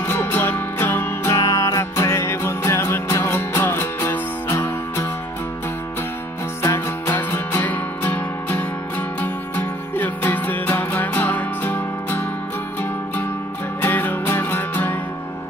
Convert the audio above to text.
What comes out, I pray we'll never know. Alyssa, I sacrifice my pain. You feasted on my heart and ate away my brain.